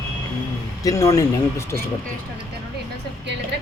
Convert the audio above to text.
ತಿಂದು ನೋಡಿ ನೀನು ಹೆಂಗೆ ಟೇಸ್ಟ್ ಬರುತ್ತೆ. ಟೇಸ್ಟ್ ಆಗುತ್ತೆ ನೋಡಿ. ಇನ್ನೊಂದು ಸ್ವಲ್ಪ ಕೇಳಿದ್ರೆ.